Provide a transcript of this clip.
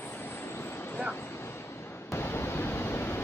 Yeah.